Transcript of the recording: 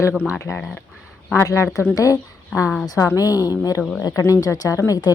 తెలుగు మాట్లాడారు. మాట్లాడుతుంటే, స్వామి మీరు ఎక్కడి నుంచి వచ్చారు, మీకు